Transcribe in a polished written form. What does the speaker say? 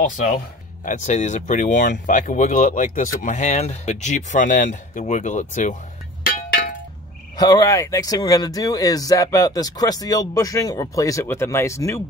Also, I'd say these are pretty worn. If I could wiggle it like this with my hand, the Jeep front end could wiggle it too. All right, next thing we're gonna do is zap out this crusty old bushing, replace it with a nice new